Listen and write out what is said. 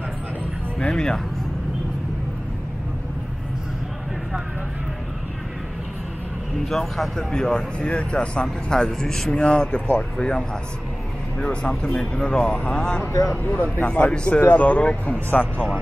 نمیاد. اینجا هم خط BRT که از سمت تجریش میاد، یا پارکوی هم هست، می‌ره به سمت میدون راه آهن. نفری 3500 تومن.